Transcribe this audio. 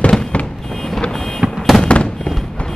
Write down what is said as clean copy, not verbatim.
(no speech)